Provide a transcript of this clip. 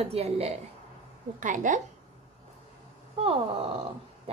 ديال القلم.